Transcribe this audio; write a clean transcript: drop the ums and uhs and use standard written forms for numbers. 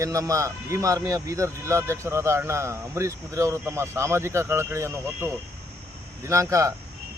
ನಮ್ಮ ಭೀಮ್ ಆರ್ಮಿಯ ಬೀದರ್ ಜಿಲ್ಲಾಧ್ಯಕ್ಷರಾದ ಅಣ್ಣ ಅಂಬರೀಶ್ ಕುದುರೆ ಅವರು ತಮ್ಮ ಸಾಮಾಜಿಕ ಕಳಕಳಿಯನ್ನು ಹೊತ್ತು ದಿನಾಂಕ